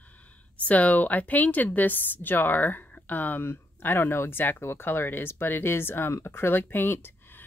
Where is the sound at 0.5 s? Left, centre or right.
Left.